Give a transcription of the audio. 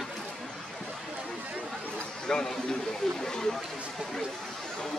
No.